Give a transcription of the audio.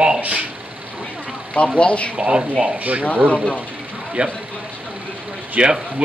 Walsh. Bob Walsh? Bob Walsh. Like a convertible. Yep. Jeff.